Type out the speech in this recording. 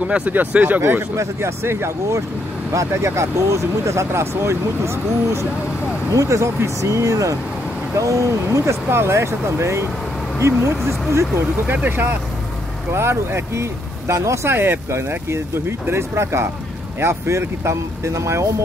Começa dia 6 de agosto. A festa começa dia 6 de agosto, vai até dia 14, muitas atrações, muitos cursos, muitas oficinas, então muitas palestras também e muitos expositores. O que eu quero deixar claro é que da nossa época, né, que é de 2003 para cá, é a feira que está tendo a maior